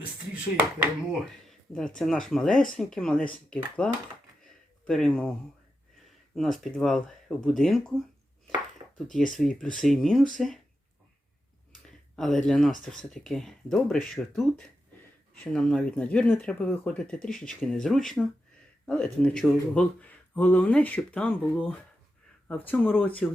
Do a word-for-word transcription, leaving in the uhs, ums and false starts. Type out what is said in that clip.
Бистрішої перемоги. Да, це наш малесенький, малесенький вклад в перемогу. У нас підвал у будинку. Тут є свої плюси і мінуси. Але для нас це все-таки добре, що тут, що нам навіть на двір не треба виходити, трішечки незручно, але це нічого. Гол- Головне, щоб там було. А в цьому році.